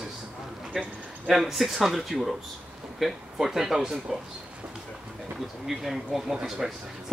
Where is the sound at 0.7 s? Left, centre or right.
Right.